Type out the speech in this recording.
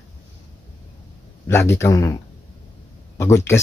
Lagi kang pagod kasi.